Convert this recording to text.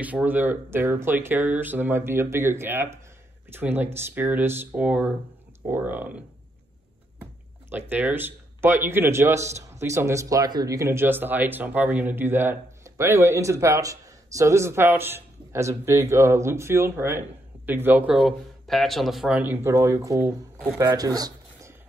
For their plate carrier, so there might be a bigger gap between like the Spiritus or like theirs. But you can adjust, at least on this placard, you can adjust the height, so I'm probably gonna do that. But anyway, into the pouch. So this is the pouch, has a big loop field, right? Big Velcro patch on the front. You can put all your cool, cool patches.